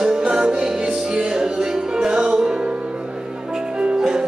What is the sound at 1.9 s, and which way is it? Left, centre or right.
Music, right.